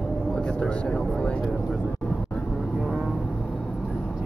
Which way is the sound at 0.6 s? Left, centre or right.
Centre.